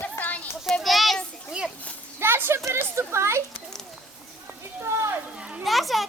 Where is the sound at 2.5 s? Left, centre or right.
Right.